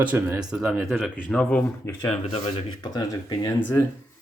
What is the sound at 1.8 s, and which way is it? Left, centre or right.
Speech, left.